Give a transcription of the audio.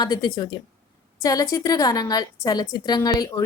ആദ്യത്തെ ചോദ്യം, ചലച്ചിത്ര ഗാനങ്ങൾ ചലച്ചിത്രങ്ങളിൽ.